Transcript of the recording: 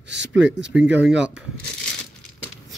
Split that's been going up.